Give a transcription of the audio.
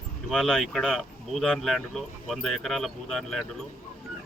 ఇవాళ ఇక్కడ భూదాన్ ల్యాండ్లో 100 ఎకరాల భూదాన్ ల్యాండ్లో.